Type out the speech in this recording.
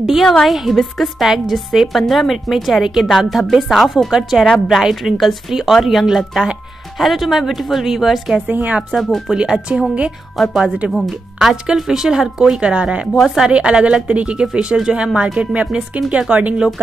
DIY hibiscus pack, जिससे 15 minute में चेहरे के दाग धब्बे साफ होकर चेहरा bright, wrinkles free और यंग लगता है। Hello to my beautiful viewers, कैसे हैं आप सब? होपफुली अच्छे होंगे और पॉजिटिव होंगे। आजकल फेशियल हर कोई करा रहा है। बहुत सारे अलग अलग तरीके के फेशियल जो है मार्केट में अपने स्किन के अकॉर्डिंग लोग।